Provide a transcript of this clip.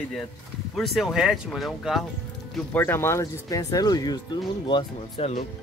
Aí dentro. Por ser um hatch, mano, é um carro que o porta-malas dispensa elogios. Todo mundo gosta, mano. Você é louco.